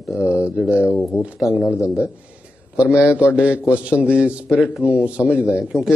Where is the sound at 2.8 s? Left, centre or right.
Right.